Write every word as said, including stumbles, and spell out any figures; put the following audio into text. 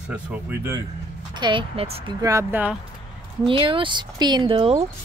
That's what we do. Okay, let's grab the new spindle.